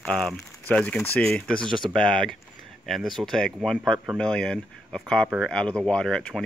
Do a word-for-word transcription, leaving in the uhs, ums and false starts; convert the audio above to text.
Um, so as you can see, this is just a bag, and this will take one part per million of copper out of the water at twenty.